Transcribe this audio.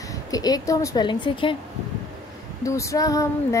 कि एक तो हम स्पेलिंग सीखें, दूसरा हम।